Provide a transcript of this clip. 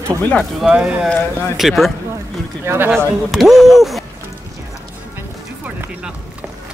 Tommy lærte jo deg nei, Clipper. Gjorde Clipper. Woo! Men du får det til, da.